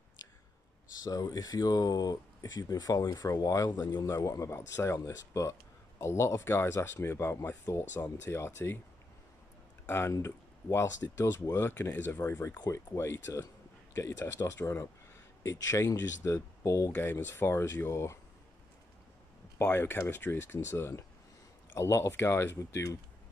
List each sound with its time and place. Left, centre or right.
1.0 s speech: left
9.8 s speech: left
16.9 s speech: left
19.6 s speech: left